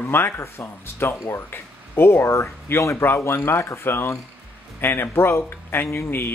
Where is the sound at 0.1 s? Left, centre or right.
Left.